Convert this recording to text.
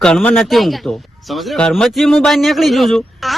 ઘરમાં નથી ઊંઘતો, ઘરમાંથી હું બહાર નીકળી જઉં છું.